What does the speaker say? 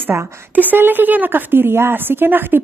Τις έλεγε για να καυτηριάσει και να χτυπήσει.